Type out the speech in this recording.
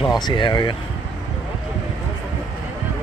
Classy area.